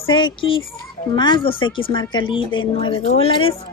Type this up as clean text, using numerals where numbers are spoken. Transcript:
2X, más 2X marca Lee de 9 dólares.